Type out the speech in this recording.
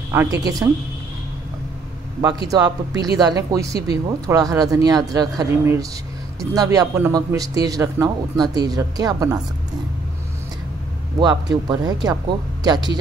आटे के संग। बाकी तो आप पीली दालें कोई सी भी हो, थोड़ा हरा धनिया, अदरक, हरी मिर्च, जितना भी आपको नमक मिर्च तेज़ रखना हो उतना तेज़ रख के आप बना सकते हैं। वो आपके ऊपर है कि आपको क्या चीज़।